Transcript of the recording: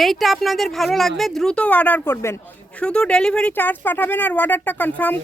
এইটা আপনাদের ভালো লাগবে, দ্রুত অর্ডার করবেন। শুধু ডেলিভারি চার্জ পাঠাবেন আর অর্ডারটা কনফার্ম।